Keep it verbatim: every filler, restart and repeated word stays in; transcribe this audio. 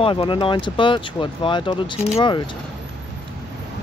On a nine to Birchwood via Doddington Road.